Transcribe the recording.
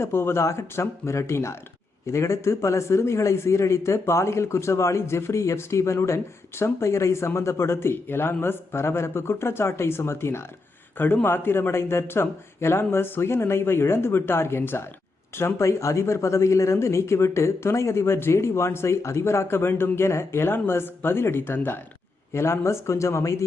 போவதாக ட்ரம்ப் மிரட்டினார். இதையடுத்து பல சிறுமிகளை சீரழித்த பாலியல் குற்றவாளி ஜெஃப்ரி எப்ஸ்டீனுடன் ட்ரம்ப் பெயரை சம்பந்தப்படுத்தி எலான் மஸ்க் பரபரப்பு குற்றச்சாட்டை சுமத்தினார். கடும் ஆத்திரமடைந்த ட்ரம்ப் எலான் மஸ்க் சுய நினைவை இழந்துவிட்டார் என்றார். ட்ரம்பை அதிபர் பதவியிலிருந்து நீக்கிவிட்டு துணை அதிபர் ஜேடி வான்ஸை அதிபராக்க வேண்டும் என எலான் மஸ்க் பதிலடி தந்தார். எலான் மஸ்க் கொஞ்சம் அமைதி.